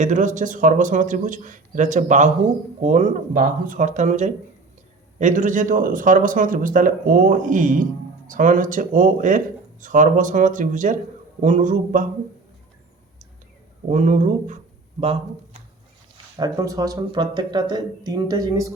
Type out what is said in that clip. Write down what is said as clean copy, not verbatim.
এই দুটো হচ্ছে সর্বসম ত্রিভুজ, এটা হচ্ছে বাহু কোণ বাহু শর্তানুযায়ী। এই দুটো যেহেতু সর্বসম ত্রিভুজ, তাহলে OE সমান হচ্ছে OF, সর্বসম ত্রিভুজের অনুরূপ বাহু, অনুরূপ বাহু। একদম সহজ, প্রত্যেকটাতে তিনটে জিনিস।